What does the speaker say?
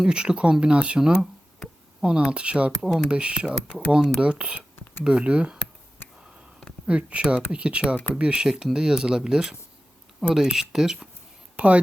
Üçlü kombinasyonu 16 çarpı 15 çarpı 14 bölü 3 çarpı 2 çarpı 1 şeklinde yazılabilir. O da eşittir. Payda.